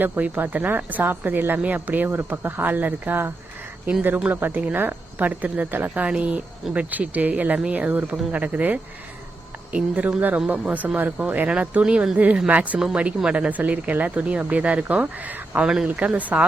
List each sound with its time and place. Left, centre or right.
0.0 s speech: right
15.6 s speech: centre
15.9 s speech: right